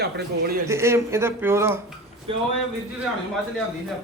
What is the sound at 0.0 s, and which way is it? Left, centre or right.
Speech, right.